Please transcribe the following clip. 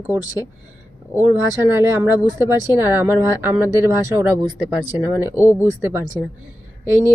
করছে। ওর ভাষা নাহলে আমরা বুঝতে পারছি না, আর আমাদের ভাষা ওরা বুঝতে পারছে না, মানে ও বুঝতে পারছে না। এই নিয়ে।